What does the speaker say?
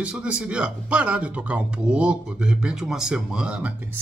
Isso eu decidi, vou parar de tocar um pouco, de repente uma semana, quem